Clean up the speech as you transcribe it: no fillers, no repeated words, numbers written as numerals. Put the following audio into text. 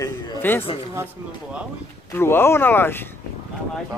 Pensa. Churrasco no luau, hein? Luau ou na laje? Na laje.